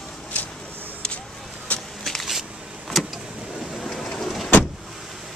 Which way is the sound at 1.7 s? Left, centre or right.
Left.